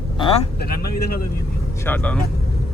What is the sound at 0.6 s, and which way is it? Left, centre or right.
Speech, left.